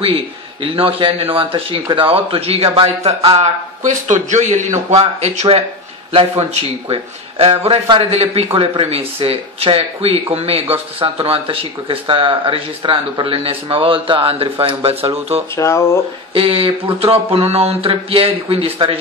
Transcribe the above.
Qui il Nokia N95 da 8 GB a questo gioiellino qua, e cioè l'iPhone 5. Vorrei fare delle piccole premesse. C'è qui con me Ghost Santo 95 che sta registrando per l'ennesima volta. Andri, fai un bel saluto. Ciao. E purtroppo non ho un treppiedi, quindi sta registrando.